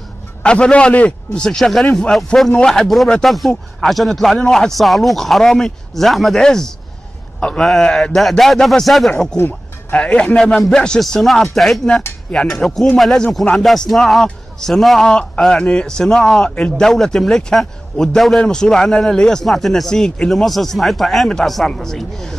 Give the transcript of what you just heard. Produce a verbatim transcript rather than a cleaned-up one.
قفلوها ليه؟ شغالين في فرن واحد بربع طاقته عشان يطلع لنا واحد صعلوك حرامي زي أحمد عز. ده ده ده فساد الحكومة. إحنا ما نبيعش الصناعة بتاعتنا، يعني الحكومة لازم يكون عندها صناعة صناعة يعني صناعة الدولة تملكها والدولة هي المسؤولة عنها، اللي هي صناعة النسيج اللي مصر صناعتها قامت على صناعة النسيج.